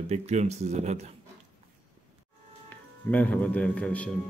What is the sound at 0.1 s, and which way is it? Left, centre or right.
Speech, right.